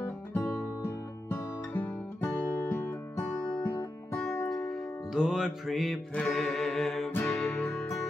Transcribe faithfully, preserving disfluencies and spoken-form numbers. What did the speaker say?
Lord, prepare me.